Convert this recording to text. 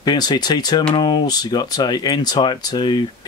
BNC T terminals, you've got a N-type to